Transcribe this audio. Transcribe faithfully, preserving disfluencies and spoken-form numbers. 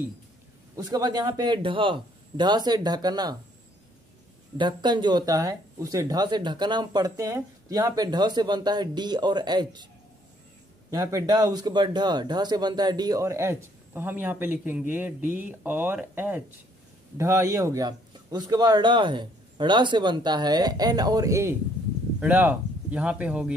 उसके बाद यहाँ पे है ढ, ढ से ढकना, ढक्कन जो होता है उसे ढ से ढकना हम पढ़ते हैं। तो यहाँ पे ढ से बनता है डी और एच, यहाँ पे ड उसके बाद ढ, ढ से बनता है डी और एच, तो हम यहाँ पे लिखेंगे डी और एच, ढ ये हो गया। उसके बाद ड़ है, ड़ से बनता है एन और ए, ड़ यहाँ पे हो गया।